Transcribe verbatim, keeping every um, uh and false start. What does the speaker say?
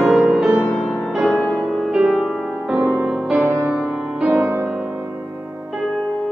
(no speech)